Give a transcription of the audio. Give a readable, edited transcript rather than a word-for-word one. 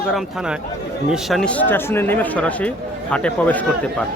গ্রাম থানায় মিরশানী স্টেশনে নেমে সরাসরি হাটে প্রবেশ করতে পারবে।